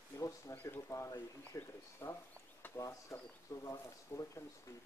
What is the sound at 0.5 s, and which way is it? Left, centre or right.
Speech, left.